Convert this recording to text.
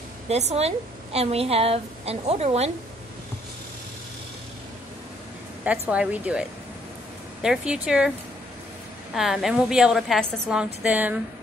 This one, and we have an older one. That's why we do it. Their future, and we'll be able to pass this along to them.